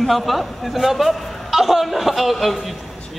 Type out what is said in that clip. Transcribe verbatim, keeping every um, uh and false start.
Help up? Need some help up? Oh no! Oh, oh, you, you